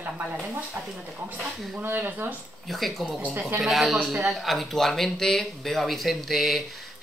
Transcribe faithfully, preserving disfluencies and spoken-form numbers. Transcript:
Las malas lenguas, a ti no te consta, ninguno de los dos. Yo es que como con Cospedal, Cospedal habitualmente, veo a Vicente.